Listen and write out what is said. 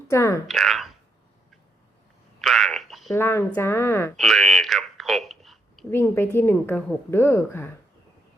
จ้า นะล่าง ล่างจ้า 1กับ6 วิ่งไปที่1กับ6เด้อค่ะ